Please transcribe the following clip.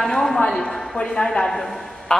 Anoo maaliidha? Waliin haa ilaallu.